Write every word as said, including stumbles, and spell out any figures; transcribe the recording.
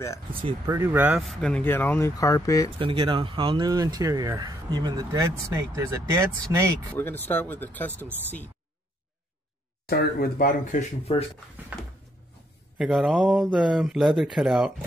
You see, it's pretty rough. Gonna get all new carpet. It's gonna get a all new interior. Even the dead snake. There's a dead snake. We're gonna start with the custom seat. Start with the bottom cushion first. I got all the leather cut out.